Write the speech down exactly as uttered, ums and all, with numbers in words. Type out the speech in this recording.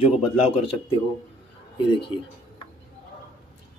को बदलाव कर सकते हो। ये देखिए।